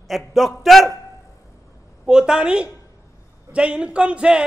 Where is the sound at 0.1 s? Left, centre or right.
Centre.